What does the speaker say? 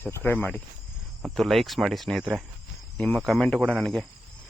Subscribe ಮಾಡಿ ಮತ್ತು likes ಮಾಡಿ ಸ್ನೇಹಿತರೆ. ನಿಮ್ಮ ಕಮೆಂಟ್ ಕೂಡ ನನಗೆ.